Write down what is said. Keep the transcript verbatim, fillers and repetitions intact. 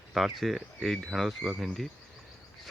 তার চেয়ে এই ঢ্যাঁড়স বা ভেন্ডি।